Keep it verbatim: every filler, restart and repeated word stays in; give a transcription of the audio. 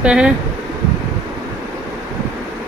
हैं।